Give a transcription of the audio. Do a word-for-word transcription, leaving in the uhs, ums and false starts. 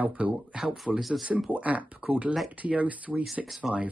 Helpful, helpful is a simple app called Lectio three sixty-five.